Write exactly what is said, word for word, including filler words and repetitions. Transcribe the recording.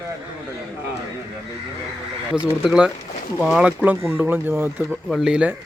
അപ്പോൾ സുഹൃത്തുക്കളെ, വാളക്കുളം കുണ്ടുകുളം ജമാഅത്ത് പള്ളിയിലെ.